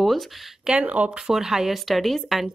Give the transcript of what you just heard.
Goals can opt for higher studies and